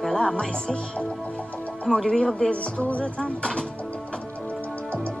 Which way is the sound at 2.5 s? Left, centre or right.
Left.